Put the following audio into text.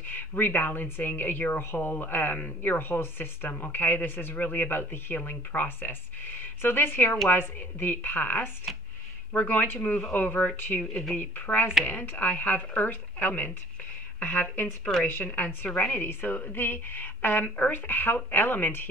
rebalancing your whole system, okay? This is really about the healing process. So this here was the past. We're going to move over to the present. I have earth element. I have inspiration and serenity. So the earth element